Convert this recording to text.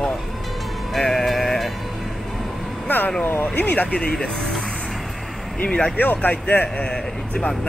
まあ意味だけでいいです。意味だけを書いて、1番。